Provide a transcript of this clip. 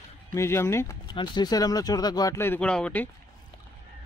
మ్యూజియంని. And శ్రీశైలంలో చూడదగ్గ వాటిలో ఇది కూడా ఒకటి.